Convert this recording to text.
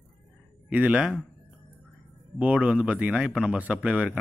இதில் போர்டு வந்து பார்த்திங்கன்னா இப்போ நம்ம சப்ளை ஒயர்.